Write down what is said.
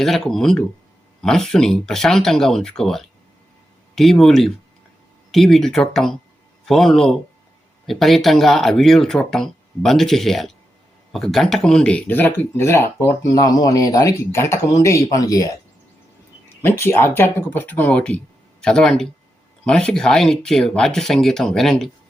నిద్రకు ముందు మనస్సుని ప్రశాంతంగా ఉంచుకోవాలి. టీవీలు చూడటం, ఫోన్లో విపరీతంగా ఆ వీడియోలు చూడటం బంద్ చేసేయాలి. ఒక గంటకు ముందే నిద్ర పోతున్నాము అనే దానికి గంటకు ముందే ఈ పని చేయాలి. మంచి ఆధ్యాత్మిక పుస్తకం ఒకటి చదవండి. మనసుకి హాయినిచ్చే వాద్య సంగీతం వినండి.